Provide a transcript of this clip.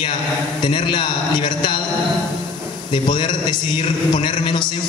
Tener la libertad de poder decidir poner menos énfasis.